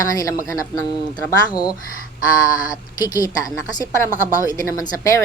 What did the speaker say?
Nila maghanap ng trabaho at kikita na kasi para makabawi din naman sa parents.